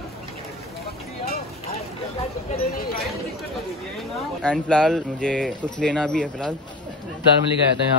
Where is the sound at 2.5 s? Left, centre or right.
Left.